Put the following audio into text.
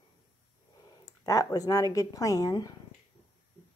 That was not a good plan.